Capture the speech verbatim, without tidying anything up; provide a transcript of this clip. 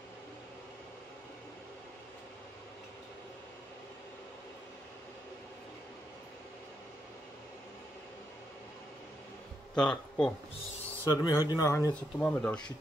Tak po sedmi hodinách a něco to máme další.